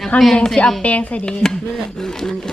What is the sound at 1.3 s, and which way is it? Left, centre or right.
Chopping, centre.